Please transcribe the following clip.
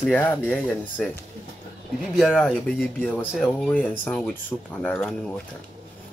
A deɛ ɛyɛ ne sɛ, biribi biara a yɛbɛyɛ biara, ɛwɔ sɛ yɛhohoro yɛn nsa with soap and running water.